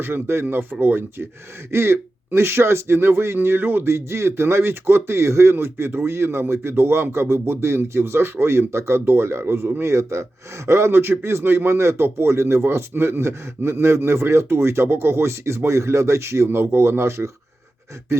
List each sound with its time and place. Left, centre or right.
0.0 s speech: right
0.5 s speech: right
1.7 s speech: right
3.9 s speech: right
9.8 s a man's voice: right